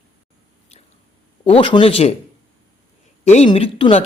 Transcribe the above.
ও শুনেছে এই মৃত্যু নাকি।